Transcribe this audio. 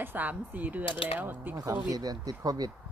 3-4 เดือนแล้ว ติดโควิด 3-4 เดือนติดโควิด